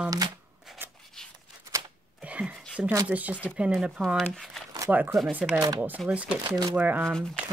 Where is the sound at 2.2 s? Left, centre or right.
Right.